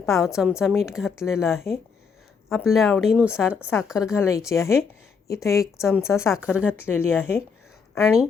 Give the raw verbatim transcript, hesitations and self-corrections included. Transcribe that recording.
पाव चमचा मीठ घातलेलं आहे. आपल्या आवडीनुसार साखर घालायची आहे. इथे एक चमचा साखर घातलेली आहे आणि.